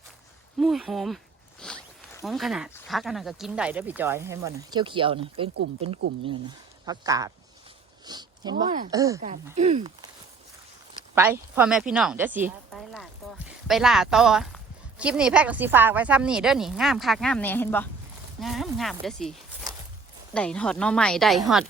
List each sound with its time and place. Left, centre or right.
0.6 s a woman's voice: centre
6.8 s speech: centre
8.0 s a sound: centre
8.9 s speech: centre
11.1 s a woman's voice: centre
20.3 s a woman's voice: centre